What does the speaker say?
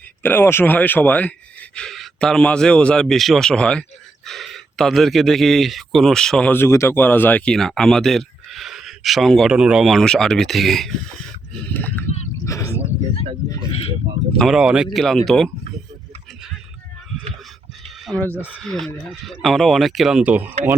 প্রায় অসহায় সবাই, তার মাঝেও যারা বেশি অসহায় তাদেরকে দেখি কোনো সহযোগিতা করা যায় কি না আমাদের সংগঠন ওরাও মানুষ আরবি থেকে। আমরা অনেক ক্লান্ত, আমরা অনেক ক্লান্ত।